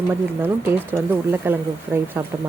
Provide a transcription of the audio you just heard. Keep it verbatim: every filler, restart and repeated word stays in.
மாதிரி இருந்தாலும் டேஸ்ட் வந்து உருளைக்கிழங்கு ஃப்ரை சாப்பிட்ட மாதிரி.